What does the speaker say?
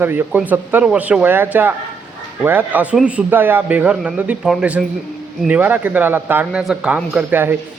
69 वर्ष वयात असूनसुद्धा या बेघर नंददीप फाउंडेशन निवारा केंद्राला तारण्याचं काम करते आहे.